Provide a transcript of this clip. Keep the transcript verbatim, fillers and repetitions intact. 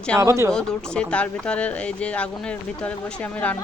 যেমন রোদ উঠছে, তার ভিতরে এই যে আগুনের ভিতরে বসে আমি রান্না।